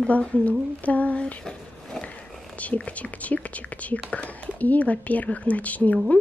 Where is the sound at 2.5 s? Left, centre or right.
Left.